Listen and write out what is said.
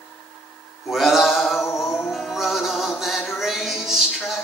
Well, I won't run on that racetrack.